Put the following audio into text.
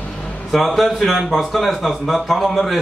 Saatler süren baskın esnasında tamamı.